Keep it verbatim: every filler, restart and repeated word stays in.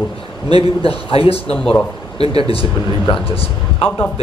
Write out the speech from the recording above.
Maybe with the highest number of interdisciplinary branches. Out of